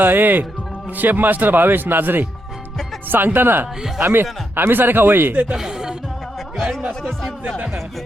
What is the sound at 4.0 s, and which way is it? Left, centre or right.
Speech, right.